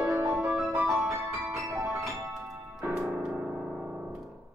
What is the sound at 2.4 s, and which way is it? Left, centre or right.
Music, centre.